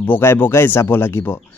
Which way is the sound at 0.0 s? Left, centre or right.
Left.